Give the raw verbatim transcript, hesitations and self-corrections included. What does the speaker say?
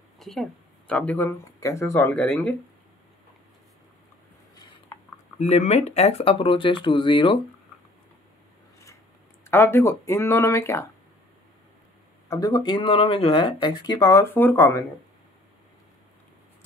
ठीक है। तो आप देखो हम कैसे सॉल्व करेंगे। Limit x approaches to zero. अब आप देखो इन दोनों में क्या, अब देखो इन दोनों में जो है x की power four common है।